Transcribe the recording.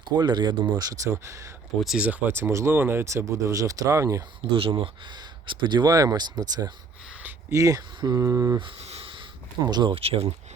Колір. Я думаю, що це по цій захватці можливо, навіть це буде вже в травні. Дуже ми сподіваємось на це. І, ну, можливо, в червні.